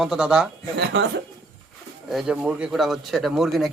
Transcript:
দাদা, এই যে মুরগি করা হচ্ছে, এটা মুরগি নাকি?